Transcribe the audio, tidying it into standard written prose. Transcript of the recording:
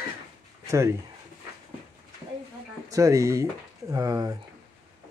这里。